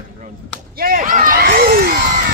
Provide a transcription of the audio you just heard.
Yeah!